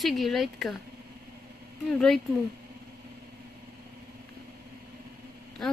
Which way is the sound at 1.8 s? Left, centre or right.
Centre.